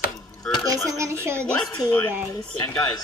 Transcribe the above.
Guys, I'm gonna show this to you guys. And guys,